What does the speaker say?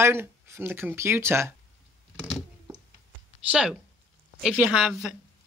Phone from the computer. So, if you have